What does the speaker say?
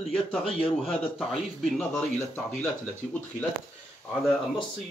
يتغير هذا التعريف بالنظر إلى التعديلات التي أدخلت على النص.